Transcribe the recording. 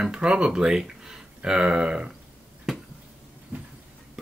I'm probably